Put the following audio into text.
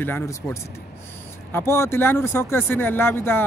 Thilanur sports city. അപ്പോൾ തിലാനൂർ സോക്കേഴ്സിന് എല്ലാവിധ